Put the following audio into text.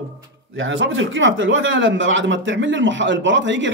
يعني ظابط القيمة بتاع دلوقتي. أنا لما بعد ما تعمل لي البلاط هيجي.